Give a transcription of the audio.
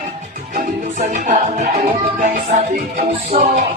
Ang salita ang nauugnay sa ating puso.